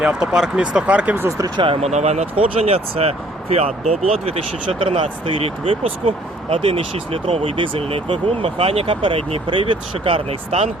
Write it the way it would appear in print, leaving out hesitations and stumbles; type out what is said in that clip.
Автопарк місто Харків. Зустрічаємо нове надходження. Це Fiat Doblo, 2014 рік випуску, 1,6 літровий дизельний двигун, механіка, передній привід, шикарний стан.